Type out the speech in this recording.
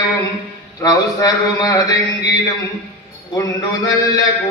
ട്രൗസറുമതെങ്കിലും ഉണ്ടു നല്ല.